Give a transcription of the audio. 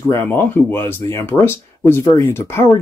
Grandma, who was the Empress, was very into power